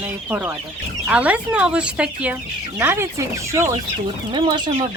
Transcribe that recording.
Породи. Але знову ж таки, навіть якщо ось тут ми можемо